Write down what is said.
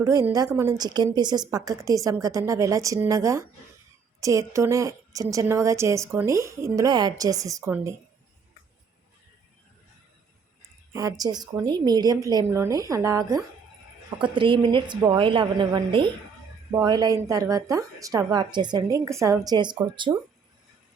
ఇప్పుడు ఇందాక మనం చికెన్ పీసెస్ పక్కకు తీసాం కదండి, అవి ఎలా చిన్నగా చేత్తోనే చిన్న చిన్నగా చేసుకొని ఇందులో యాడ్ చేసేసుకోండి. యాడ్ చేసుకొని మీడియం ఫ్లేమ్లోనే అలాగా ఒక 3 మినిట్స్ బాయిల్ అవ్వనివ్వండి. బాయిల్ అయిన తర్వాత స్టవ్ ఆఫ్ చేసేయండి. ఇంకా సర్వ్ చేసుకోవచ్చు.